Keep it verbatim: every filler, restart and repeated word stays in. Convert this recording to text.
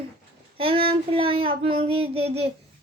Hemen plan yapmalıyız dedi.